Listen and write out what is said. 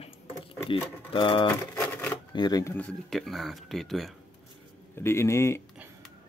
Kita miringkan sedikit. Nah, seperti itu ya. Jadi ini.